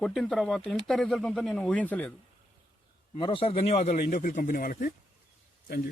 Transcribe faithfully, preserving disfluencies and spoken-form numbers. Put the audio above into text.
కొట్టిన తర్వాత ఇంత రిజల్ట్ ఉందో నేను ఊహించలేదు. మరోసారి ధన్యవాదాలు ఇండోఫిల్ కంపెనీ వాళ్ళకి. Thank you.